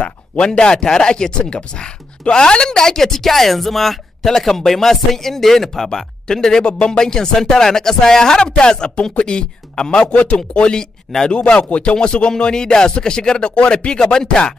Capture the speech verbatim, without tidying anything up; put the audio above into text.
Wanda tare ake cin gabza. To a halin da ake ciki a yanzu ma talakan bai ma san inda ya nufa ba, tunda dai babban bankin santara na ƙasa ya haramta tsaffin kuɗi, amma kotun ƙoli na duba koken wasu gwamnoni da suka shigar da ƙorafi gabanta.